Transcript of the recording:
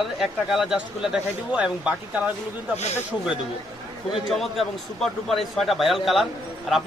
একটা colour just খুলে দেখাই দিব এবং বাকি কালারগুলো কিন্তু আপনাদের শো করে দেবো। খুবই চমৎকার এবং সুপার ডুপার এই 6টা ভাইরাল কালার। আর।